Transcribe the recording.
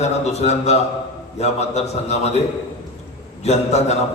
त्यांना दुसऱ्यांदा या मतदारसंघामध्ये जनता त्यांना.